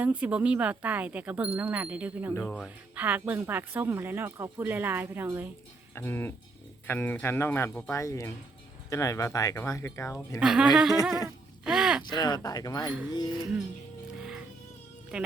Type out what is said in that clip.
ถึงสิบ่มีบ่าวตายแต่ก็เบิ่งน้องนัดเด้อพี่น้องเอ้ย โดย ผากเบิ่งผากส้มมาแล้วเนาะขอบคุณหลายๆพี่น้องเอ้ย อันคันน้องนัดบ่ไปจังไหนบ่าวตายก็มาคือเก่าพี่น้องเอ้ย จังไหนบ่าวตายก็มาอีก อืม